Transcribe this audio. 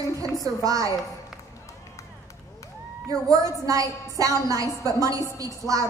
Can survive. Your words might sound nice, but money speaks louder.